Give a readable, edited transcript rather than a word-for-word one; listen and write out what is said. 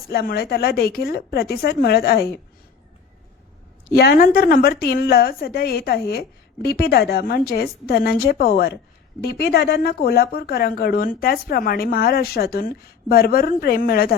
असल्यामुळे त्याला देखील प्रतिसाद मिळत आहे. यानंतर नंबर 3ला सध्या येत आहे DP दादा म्हणजेच धनंजय पवार. DP दादांना कोल्हापूरकरांकडून त्याचप्रमाणे महाराष्ट्रातून भरभरून प्रेम मिळत आहे.